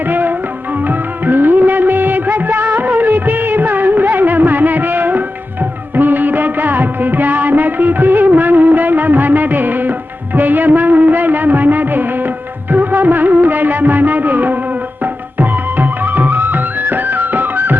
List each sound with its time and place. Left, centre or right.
0.1 s music: right
0.9 s music of bollywood: right
15.4 s music: right